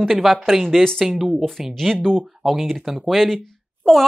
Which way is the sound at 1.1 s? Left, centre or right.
Centre.